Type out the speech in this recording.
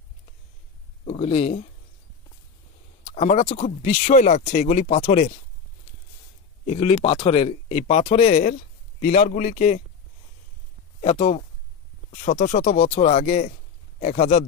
ওগুলি আমার কাছে খুব বিস্ময় লাগছে। এগুলি পাথরের, এগুলি পাথরের। এই পাথরের পিলারগুলিকে এত শত শত বছর আগে, 1000।